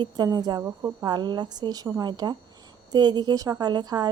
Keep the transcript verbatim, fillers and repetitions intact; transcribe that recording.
কীর্তনে যাব। খুব ভালো লাগছে এই সময়টা। তো এদিকে সকালে খাওয়ার।